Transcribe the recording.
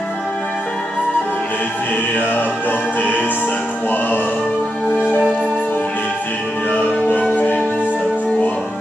Pour l'aider à porter sa croix, pour l'aider à porter sa croix.